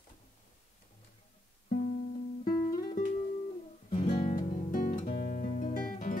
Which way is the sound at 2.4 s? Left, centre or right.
Left.